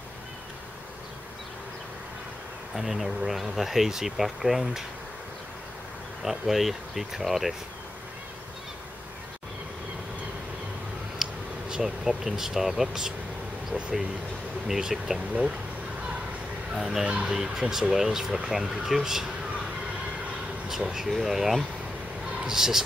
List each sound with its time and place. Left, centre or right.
2.7 s speech: centre
6.2 s speech: centre
11.2 s a sound: centre
11.7 s speech: centre
14.7 s speech: centre
16.7 s speech: centre
17.0 s speech: right
17.3 s speech: centre
20.6 s speech: centre